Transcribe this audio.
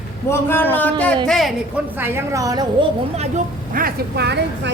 หมวกก็รอเท่ๆนี่คนใส่ยังรอแล้วโอ้โหผมอายุ50กว่าได้ใส่